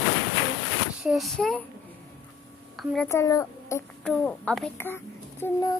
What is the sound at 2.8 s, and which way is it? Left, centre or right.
A woman's voice, centre.